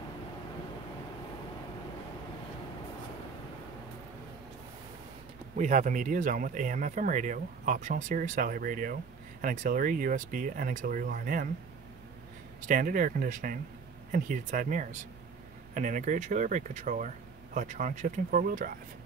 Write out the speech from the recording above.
We have a media zone with AM/FM radio, optional Sirius satellite radio, an auxiliary USB and auxiliary line in, standard air conditioning, and heated side mirrors, an integrated trailer brake controller, electronic shifting four-wheel drive.